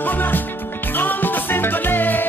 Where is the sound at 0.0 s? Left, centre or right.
Left.